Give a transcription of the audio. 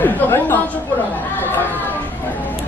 맛있다.